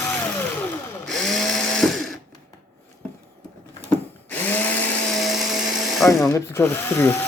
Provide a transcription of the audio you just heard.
Aynı anda hepsi çalıştırıyor.